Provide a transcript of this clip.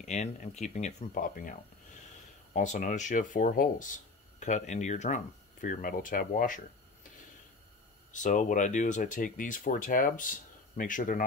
In and keeping it from popping out. Also notice you have four holes cut into your drum for your metal tab washer. So what I do is I take these four tabs, make sure they're not